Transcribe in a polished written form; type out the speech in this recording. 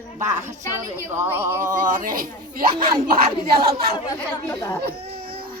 বাসর ঘরে। বাড়ি।